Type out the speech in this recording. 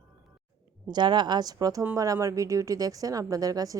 যারা আজ প্রথমবার আমার ভিডিওটি দেখছেন, আপনাদের কাছে